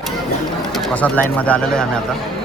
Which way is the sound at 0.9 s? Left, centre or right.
Centre.